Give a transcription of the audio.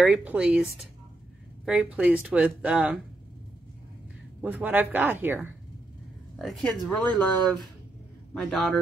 Very pleased with what I've got here. The kids really love my daughter.